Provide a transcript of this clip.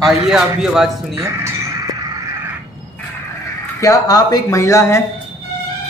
आइए आप भी आवाज़ सुनिए। क्या आप एक महिला हैं?